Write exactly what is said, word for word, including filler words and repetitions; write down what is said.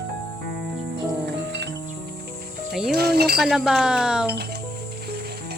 Oh. Ayun yung kalabaw.